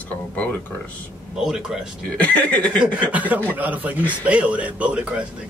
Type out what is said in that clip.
It's called Bouldercrest. Bouldercrest. Yeah. I don't know how the fuck you spell that Bouldercrest, nigga.